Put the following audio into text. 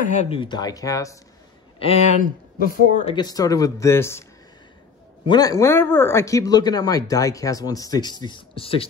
I have new diecast, and before I get started with this, whenever I keep looking at my diecast 1/60